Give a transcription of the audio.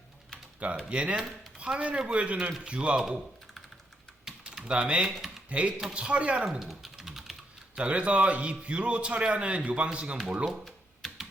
그러니까 얘는 화면을 보여주는 view하고 그 다음에 데이터 처리하는 부분. 자, 그래서 이 view로 처리하는 요 방식은 뭘로?